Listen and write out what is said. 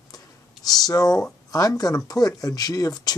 So I'm going to put a g of 2.